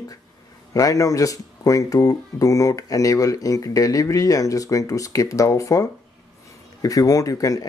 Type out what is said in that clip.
Right now I'm just going to do not enable ink delivery. I'm just going to skip the offer. If you want, you can